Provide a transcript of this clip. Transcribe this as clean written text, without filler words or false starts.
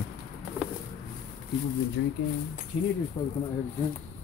People have been drinking. Teenagers probably come out here to drink.